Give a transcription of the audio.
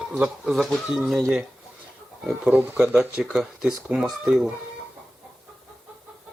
Запотіння є. Пробка датчика тиску мастилу.